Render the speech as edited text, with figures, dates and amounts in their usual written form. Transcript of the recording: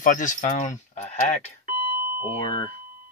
If I just found a hack or